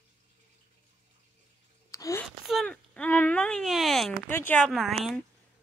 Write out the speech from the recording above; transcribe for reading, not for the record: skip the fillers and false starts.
Lion! Good job, Lion.